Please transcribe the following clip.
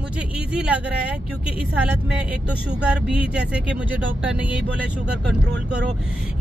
मुझे इजी लग रहा है क्योंकि इस हालत में एक तो शुगर भी, जैसे कि मुझे डॉक्टर ने यही बोला शुगर कंट्रोल करो।